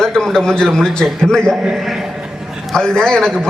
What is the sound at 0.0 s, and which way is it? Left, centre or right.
A man's voice, centre.